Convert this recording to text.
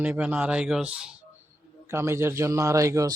নেবেন 2.5 গজ, কামিজের জন্য 2.5 গজ।